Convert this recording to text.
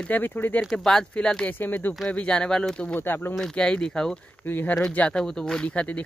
अभी थोड़ी देर के बाद फिलहाल तो ऐसे मैं धूप में भी जाने वाला हूँ, तो वो तो आप लोग मैं क्या ही दिखाऊँ, क्योंकि हर रोज़ जाता हूँ तो वो दिखाते।